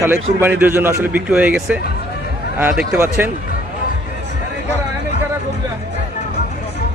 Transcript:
তাহলে কুরবানিদের জন্য আসলে বিক্রি হয়ে গেছে, দেখতে পাচ্ছেন।